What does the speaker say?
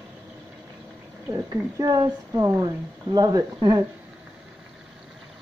Working just fine. Love it.